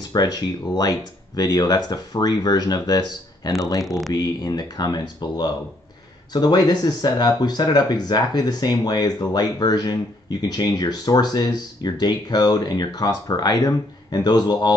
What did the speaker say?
Spreadsheet Lite video. That's the free version of this, and the link will be in the comments below. So the way this is set up, we've set it up exactly the same way as the Lite version. You can change your sources, your date code, and your cost per item, and those will all